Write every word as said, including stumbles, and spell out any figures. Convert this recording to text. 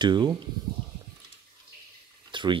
two, three.